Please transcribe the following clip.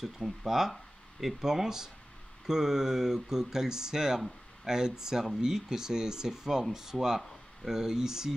Se trompe pas et pense qu'elles servent à être servies, que ces formes soient ici.